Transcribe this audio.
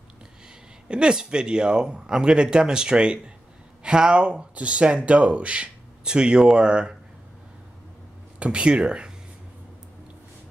In this video, I'm going to demonstrate how to send Doge to your computer.